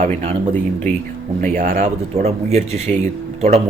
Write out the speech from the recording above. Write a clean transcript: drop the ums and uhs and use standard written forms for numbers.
அனுமதியின்றி உன்னை யாராவது தொட முயற்சி.